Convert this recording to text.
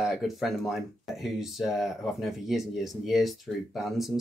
A good friend of mine who I've known for years and years and years through bands and